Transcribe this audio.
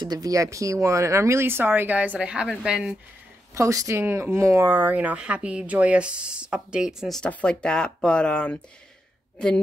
The VIP one, and I'm really sorry, guys, that I haven't been posting more, you know, happy, joyous updates and stuff like that, but the